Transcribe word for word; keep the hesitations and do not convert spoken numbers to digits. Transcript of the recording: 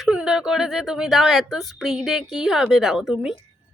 সুন্দর করে যে তুমি দাও, এত স্পিডে কি হবে দাও তুমি।